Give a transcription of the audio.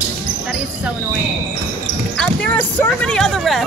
That is so annoying. There are so many other refs.